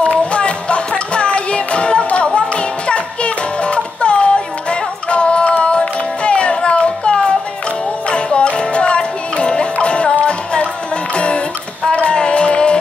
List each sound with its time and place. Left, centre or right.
0.0 s music: left